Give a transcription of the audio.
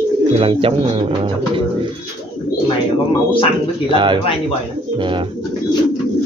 Cái lân trống này có máu xanh với kỳ lân nó ra như vậy. À.